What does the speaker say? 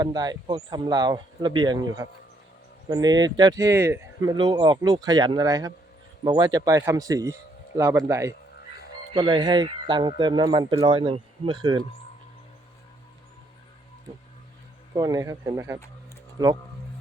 บันไดพวกทำราวระเบียงอยู่ครับ วันนี้เจ้าที่ไม่รู้ออกลูกขยันอะไรครับ บอกว่าจะไปทำสีราวบันได ก็เลยให้ตังค์เติมน้ำมันไป100เมื่อคืน พวกนี้ครับเห็นไหมครับ รก